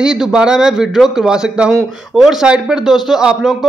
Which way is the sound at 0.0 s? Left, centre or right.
Centre.